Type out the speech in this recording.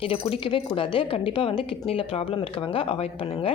இதை குடிக்கவே கூடாது. கண்டிப்பாக வந்து கிட்னியில் ப்ராப்ளம் இருக்கவங்க அவாய்ட் பண்ணுங்கள்.